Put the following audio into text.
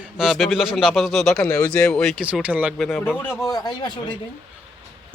হ্যাঁ, বেবি লোশনটা আপাতত দরকার নেই, ওই যে ওই কিছু উঠান লাগবে না আবার। উঠাবো, এই মাসে উঠাই দিন।